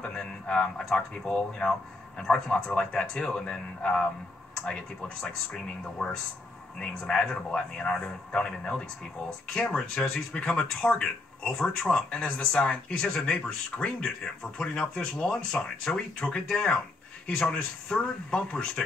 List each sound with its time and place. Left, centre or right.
0.5 s speech: centre
5.2 s speech: centre
7.7 s speech: centre
12.1 s speech: centre